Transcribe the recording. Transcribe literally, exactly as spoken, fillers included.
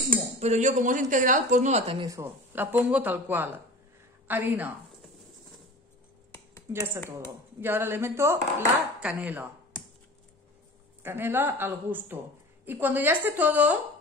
Pero yo, como es integral, pues no la tamizo. La pongo tal cual. Harina. Ya está todo. Y ahora le meto la canela. Canela al gusto. Y cuando ya esté todo,